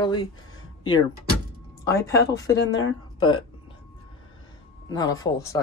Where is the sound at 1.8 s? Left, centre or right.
Centre.